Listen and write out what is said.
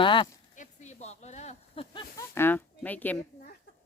มา FC บอกเลยเด้อ เอาไม่เค็ม